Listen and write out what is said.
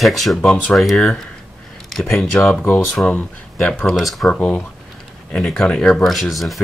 Textured bumps right here. The paint job goes from that pearlesque purple, and it kind of airbrushes and